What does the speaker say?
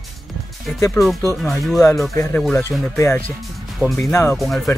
Este producto nos ayuda a lo que es regulación de pH, combinado con el